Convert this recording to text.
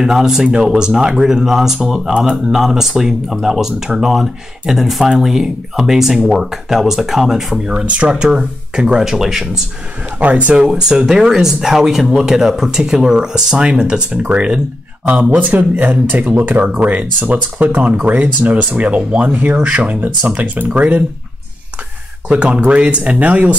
Anonymously? No, it was not graded anonymously. That wasn't turned on. And then finally, amazing work. That was the comment from your instructor. Congratulations. All right, so there is how we can look at a particular assignment that's been graded. Let's go ahead and take a look at our grades. So let's click on grades. Notice that we have a 1 here showing that something's been graded. Click on grades, and now you'll